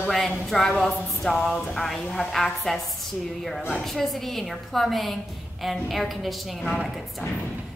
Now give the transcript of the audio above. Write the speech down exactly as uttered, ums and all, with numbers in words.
When drywall is installed, uh, you have access to your electricity and your plumbing and air conditioning and all that good stuff.